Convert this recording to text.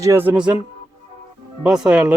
Cihazımızın bas ayarları.